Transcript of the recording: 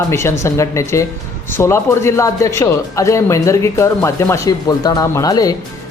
Mission संघटनेचे सोलापूर जिल्हा अध्यक्ष अजय मैंदर्गीकर माध्यमाशी बोलताना म्हणाले.